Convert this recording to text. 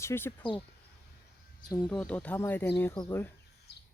70포 정도 또 담아야 되네, 흙을.